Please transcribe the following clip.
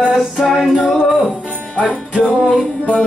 Yes, I know I don't.